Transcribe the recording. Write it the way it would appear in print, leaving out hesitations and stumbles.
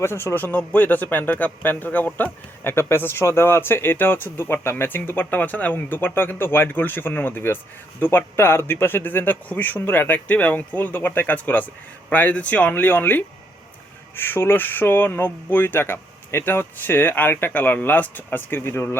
পাচ্ছেন 1690। এটা হচ্ছে প্যান্টের কাপড়টা, একটা প্যাসেজ সহ দেওয়া আছে। এটা হচ্ছে দুপাট্টা, ম্যাচিং দুপাট্টা পাচ্ছেন এবং দুপাট্টা কিন্তু হোয়াইট গোল্ড শিফনের মধ্যে ভিউয়ার্স। দুপাট্টা আর দুই পাশের ডিজাইনটা খুবই সুন্দর, অ্যাট্রাকটিভ এবং ফুল দুপাট্টায় কাজ করা আছে। প্রাইস দিচ্ছি অনলি অনলি 1690 টাকা। এটা হচ্ছে আরেকটা কালার, লাস্ট আজকের ভিডিওর।